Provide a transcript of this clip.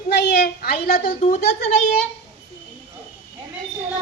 नाहीये, आईला तर दूधच नाहीये.